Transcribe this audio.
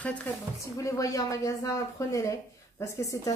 Très très bon. Si vous les voyez en magasin, prenez-les parce que c'est un